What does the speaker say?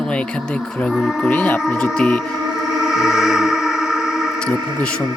সময় এখান থেকে ঘোরাঘুরি করি। আপনি যদি লোকমুখে।